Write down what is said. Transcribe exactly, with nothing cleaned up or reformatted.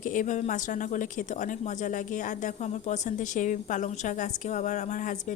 এভাবে মাছ রান্না করলে খেতে অনেক মজা লাগে। আর দেখো আমার পছন্দের সেই পালং শাক আজকেও আবার আমার হাজবেন্ড।